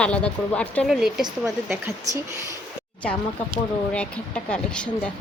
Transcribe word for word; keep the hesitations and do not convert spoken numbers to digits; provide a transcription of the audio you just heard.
আলাদা করবো। আর চলো লেটেস্ট তোমাদের দেখাচ্ছি জামা কাপড়, ওর এক একটা কালেকশন দেখো।